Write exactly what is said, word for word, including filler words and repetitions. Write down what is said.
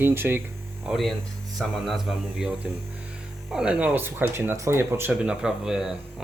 Chińczyk, Orient, sama nazwa mówi o tym. Ale no słuchajcie, na Twoje potrzeby naprawdę.